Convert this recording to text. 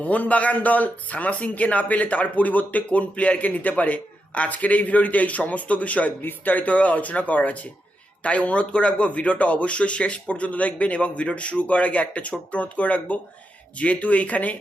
মোহনবাগান দল সানা সিংকে না পেলে তার পরিবর্তে কোন প্লেয়ারকে নিতে পারে, আজকের এই ভিডিওটিতে এই সমস্ত বিষয় বিস্তারিতভাবে আলোচনা করার আছে। তাই অনুরোধ করে রাখবো ভিডিওটা অবশ্যই শেষ পর্যন্ত দেখবেন। এবং ভিডিওটি শুরু করার আগে একটা ছোট্ট অনুরোধ করে রাখবো, যেহেতু এইখানে